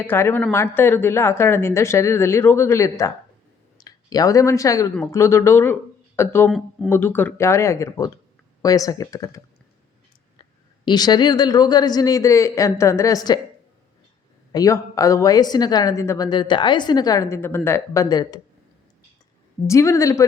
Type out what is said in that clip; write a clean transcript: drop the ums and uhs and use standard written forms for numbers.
ಕಾರ್ಯವನ್ನು ಮಾಡ್ತಾ ಇರೋದಿಲ್ಲ. ಆ ಕಾರಣದಿಂದ ಶರೀರದಲ್ಲಿ ರೋಗಗಳಿರ್ತಾವೆ. ಯಾವುದೇ ಮನುಷ್ಯ ಆಗಿರ್ಬೋದು, ಮಕ್ಕಳು, ದೊಡ್ಡವರು ಅಥವಾ ಮುದುಕರು, ಯಾರೇ ಆಗಿರ್ಬೋದು, ವಯಸ್ಸಾಗಿರ್ತಕ್ಕಂಥ. ಈ ಶರೀರದಲ್ಲಿ ರೋಗ ರುಜಿನ ಇದ್ದರೆ ಅಂತಂದರೆ ಅಷ್ಟೇ, ಅಯ್ಯೋ ಅದು ವಯಸ್ಸಿನ ಕಾರಣದಿಂದ ಬಂದಿರುತ್ತೆ, ಆಯಸ್ಸಿನ ಕಾರಣದಿಂದ ಬಂದಿರುತ್ತೆ. ಜೀವನದಲ್ಲಿ.